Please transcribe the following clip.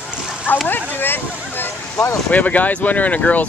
I would do it, but... We have a guy's winner and a girl's